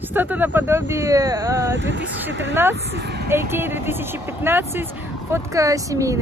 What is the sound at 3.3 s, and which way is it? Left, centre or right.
Speech, centre.